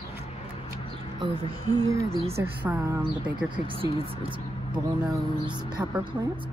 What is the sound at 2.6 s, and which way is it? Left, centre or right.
Speech, centre.